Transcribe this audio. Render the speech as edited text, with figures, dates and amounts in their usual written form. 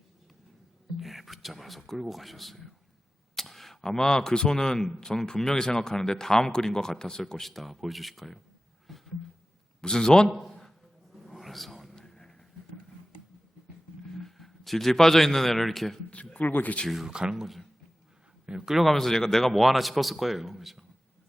예, 붙잡아서 끌고 가셨어요. 아마 그 손은 저는 분명히 생각하는데 다음 그림과 같았을 것이다. 보여주실까요? 무슨 손? 오른손. 질질 빠져 있는 애를 이렇게 끌고 이렇게 쭉 가는 거죠. 예, 끌려가면서 얘가 내가 뭐 하나 싶었을 거예요. 그죠?